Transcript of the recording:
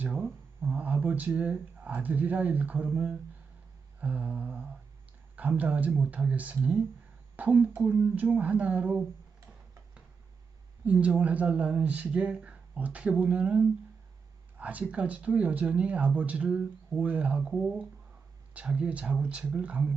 아버지의 아들이라 일컬음을 감당하지 못하겠으니 품꾼 중 하나로 인정을 해달라는 식의, 어떻게 보면은 아직까지도 여전히 아버지를 오해하고 자기의 자구책을 강구.